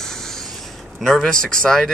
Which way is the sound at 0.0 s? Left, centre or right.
Centre.